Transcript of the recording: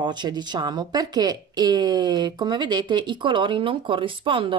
Diciamo, perché come vedete i colori non corrispondono.